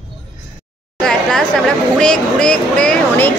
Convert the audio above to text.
তো at last আমরা ঘুরে ঘুরে ঘুরে অনেক।